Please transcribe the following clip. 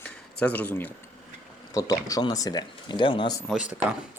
Це зрозуміло. Потім, що в нас іде? Іде у нас ось така.